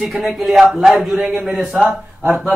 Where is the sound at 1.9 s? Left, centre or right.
Right.